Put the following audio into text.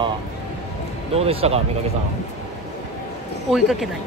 どうでしたか、美影さん。追いかけない。